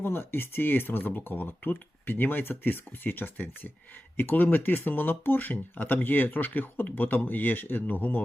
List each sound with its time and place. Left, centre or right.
0.0 s speech: left